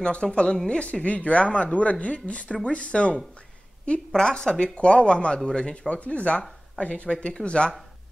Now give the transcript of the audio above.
Nós estamos falando nesse vídeo é a armadura de distribuição. E para saber qual armadura a gente vai utilizar, a gente vai ter que usar.